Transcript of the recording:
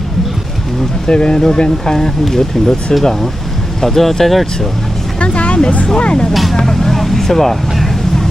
这边路边摊有挺多吃的啊，早知道在这儿吃了。刚才还没出来呢吧？是吧？